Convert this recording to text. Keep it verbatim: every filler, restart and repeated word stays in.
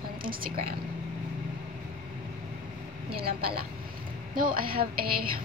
On Instagram. Yun lang pala. No, I have a